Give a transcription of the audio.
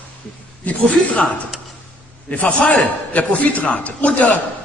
Die Profitrate, der Verfall der Profitrate und der